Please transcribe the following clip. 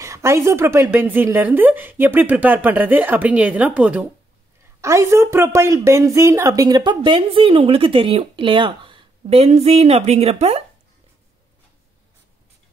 Isopropyl பென்சீன்லேருந்து எப்படி prepare பண்ணுறது அப்படின்னு எழுதினா போதும். ஐசோப்ரோபைல் பென்சீன் அப்படிங்கிறப்ப பென்சீன் உங்களுக்கு தெரியும் இல்லையா? பென்சீன் அப்படிங்கிறப்ப